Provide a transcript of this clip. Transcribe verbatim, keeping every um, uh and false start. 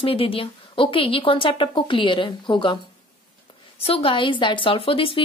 में दे दिया। ओके, ये कॉन्सेप्ट आपको क्लियर है होगा। So guys, that's all for this.